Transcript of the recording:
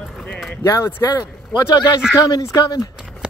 Yeah, let's get it. Watch out, guys. He's coming. He's coming.